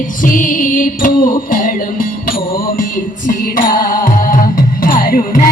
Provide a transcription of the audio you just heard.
പൂക്കളും ഹോമിച്ചിടാം. കരുണ.